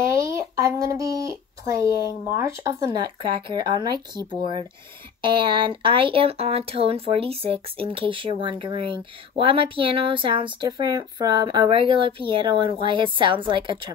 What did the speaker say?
Today I'm going to be playing March of the Nutcracker on my keyboard, and I am on tone 46 in case you're wondering why my piano sounds different from a regular piano and why it sounds like a